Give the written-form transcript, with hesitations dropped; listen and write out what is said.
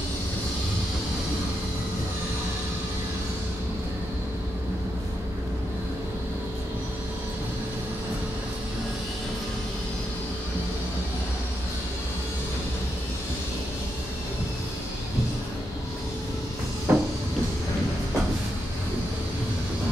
(no speech)